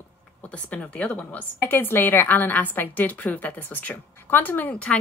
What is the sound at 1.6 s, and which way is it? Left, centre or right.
Speech, left.